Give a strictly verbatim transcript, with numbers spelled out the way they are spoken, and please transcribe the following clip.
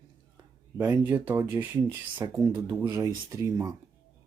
Będzie to dziesięć sekund dłużej streama.